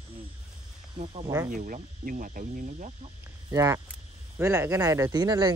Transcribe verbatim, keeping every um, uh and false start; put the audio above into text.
Ừ. Nó có bông Đó. nhiều lắm nhưng mà tự nhiên nó rớt hết. Dạ. Với lại cái này để tí nó lên.